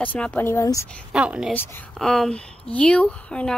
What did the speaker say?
That's not Bunny Buns. That one is. You are not.